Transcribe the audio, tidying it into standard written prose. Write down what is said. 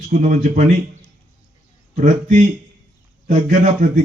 తీసుకుందామని చెప్పని ప్రతి దగ్గర ప్రతి.